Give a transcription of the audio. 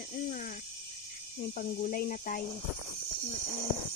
May panggulay na tayo.